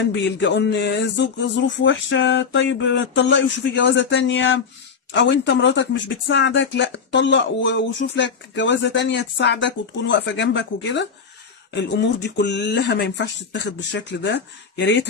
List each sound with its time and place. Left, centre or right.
0.1 s speech: left